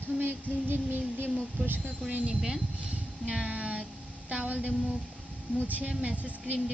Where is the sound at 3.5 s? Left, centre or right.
Right.